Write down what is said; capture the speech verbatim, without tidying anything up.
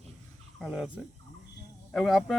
ভালো আছে। এবং আপনার।